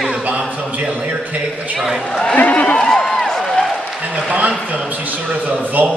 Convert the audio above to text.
The Bond films, yeah, layer cake, that's right. In the Bond films, he's sort of a